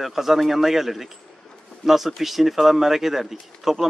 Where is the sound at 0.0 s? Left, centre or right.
Centre.